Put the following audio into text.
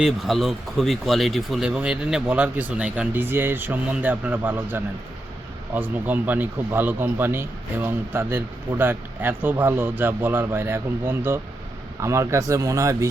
ভালো, খুবই কোয়ালিটিফুল এবং এটা নিয়ে বলার কিছু নাই, কারণ ডিজিআই এর সম্বন্ধে আপনারা ভালো জানেন। অসমো কোম্পানি খুব ভালো কোম্পানি এবং তাদের প্রোডাক্ট এত ভালো যা বলার বাইরে। এখন পর্যন্ত আমার কাছে মনে হয়।